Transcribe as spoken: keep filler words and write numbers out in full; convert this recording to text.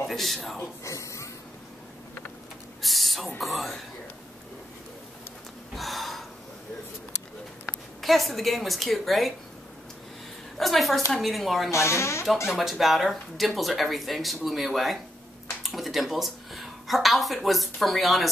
This show. So good. Cast of the Game was cute, right? That was my first time meeting Lauren London. Don't know much about her. Dimples are everything. She blew me away with the dimples. Her outfit was from Rihanna's.